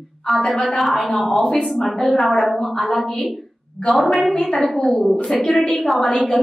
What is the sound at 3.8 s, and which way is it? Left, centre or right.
A woman's voice, centre.